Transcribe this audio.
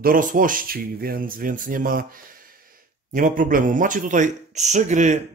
Dorosłości, więc nie ma problemu. Macie tutaj trzy gry.